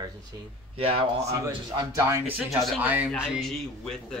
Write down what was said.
Argentine. Yeah, well, I'm dying to see how the IMG with the.